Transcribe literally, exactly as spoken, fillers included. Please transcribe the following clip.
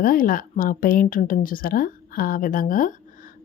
ఇలా మన పెయింట్ ఉంటుంది చూసారా, ఆ విధంగా.